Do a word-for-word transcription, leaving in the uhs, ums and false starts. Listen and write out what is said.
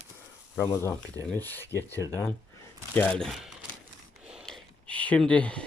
Ramazan pidemiz Getir'den geldi. Şimdi.